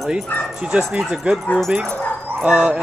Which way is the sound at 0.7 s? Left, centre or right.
Right.